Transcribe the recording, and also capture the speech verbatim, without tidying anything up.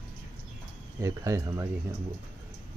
एक है हमारे यहाँ वो।